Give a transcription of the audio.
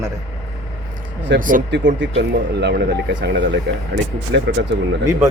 आहे. साहेब, कोणती कोणती कलम लावण्यात आली, काय सांगण्यात आलं काय आणि कुठल्या प्रकारचा गुन्हा? मी.